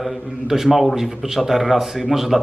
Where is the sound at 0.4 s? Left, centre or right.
Centre.